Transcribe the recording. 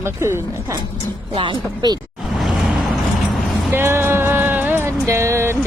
เมื่อคืนนะคะ ร้านก็ปิด เดินเดิน